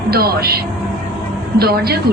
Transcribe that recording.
10। দরজাগুলো।